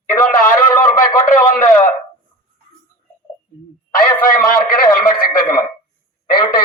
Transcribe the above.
ಇದೊಂದು 600-700 ರೂಪಾಯಿ ಕೊಟ್ರೆ ಒಂದು ISI mark helmet ಸಿಗ್ತೈತಿ ನಿಮಗೆ. ದಯವಿಟ್ಟು.